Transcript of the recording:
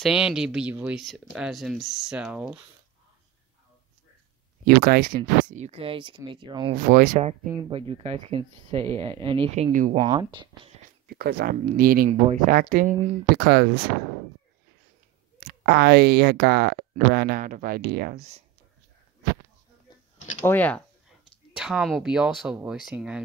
Sandy be voiced as himself. You guys can make your own voice acting, but you guys can say anything you want because I'm needing voice acting because I got ran out of ideas. Oh yeah, Tom will be also voicing.